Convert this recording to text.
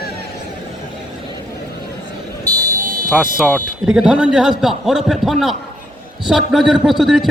First shot. এদিকে ধনঞ্জয় হাসদা ওরফে ধনা shot নজর প্রস্তুতি নিচ্ছে।